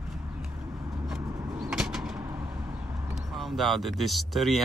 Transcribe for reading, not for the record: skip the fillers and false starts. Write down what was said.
Found out that this 30